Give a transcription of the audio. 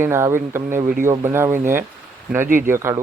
આવીને તમને વીડિયો બનાવીને નદી દેખાડું.